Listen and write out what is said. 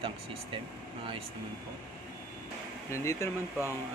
Tank system. Maayos naman po. Nandito naman po ang